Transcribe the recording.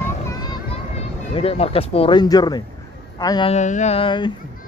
Ini kayak markas Power Ranger nih. Ay, ay, ay, ay.